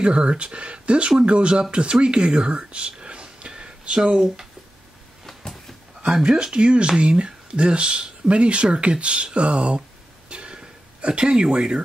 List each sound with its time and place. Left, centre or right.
0.0 s speech: right
6.2 s speech: right
10.3 s a sound: right